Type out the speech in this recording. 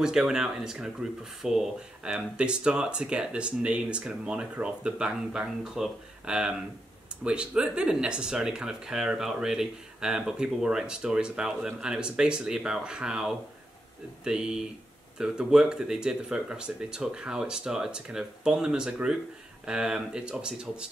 Going out in this kind of group of four, they start to get this name, this kind of moniker of the Bang Bang Club, which they didn't necessarily kind of care about really, but people were writing stories about them, and it was basically about how the work that they did, the photographs that they took, how it started to kind of bond them as a group. It's obviously told the